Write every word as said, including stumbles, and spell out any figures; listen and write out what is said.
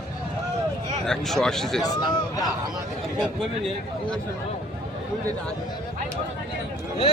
একশো আশি চাইছে।